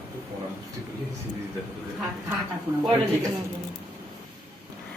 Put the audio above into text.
প্রণাম করলে। থাক, আর প্রণাম। পরে। ঠিক আছে।